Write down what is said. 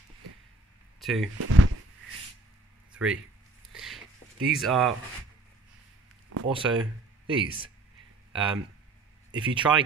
2, 3. These are also these. If you try